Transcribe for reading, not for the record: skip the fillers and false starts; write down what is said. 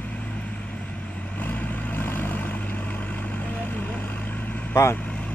Pan.